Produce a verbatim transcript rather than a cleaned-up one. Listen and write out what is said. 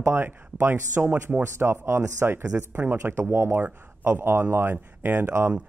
Buy, buying so much more stuff on the site because it's pretty much like the Walmart of online. And um,